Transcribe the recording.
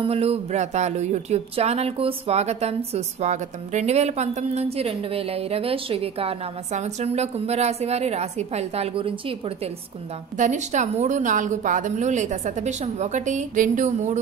నోములు వ్రతాలు YouTube channel కు స్వాగతం, సుస్వాగతం. 2019 నుంచి 2020 శ్రీ వికారినామ సంవత్సరంలో కుంభరాశి వారి రాశి ఫలితాల గురించి ఇప్పుడు తెలుసుకుందాం. ధనిష్ట 3, 4 పాదములు లేదా శతభిషం 1, 2, 3.